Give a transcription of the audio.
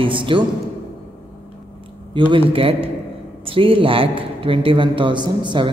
These two, you will get 3,21,700.